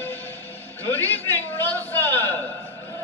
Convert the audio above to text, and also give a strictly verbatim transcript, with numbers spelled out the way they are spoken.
Good evening, Rosa.